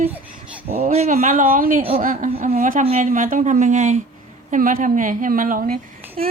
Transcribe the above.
โอ้ให้มาม่าร้องดิโอ้อ่ะอ่ะมาม่าทำไงมาต้องทำยังไง ให้มาทำไง ให้มาร้องเนี่ย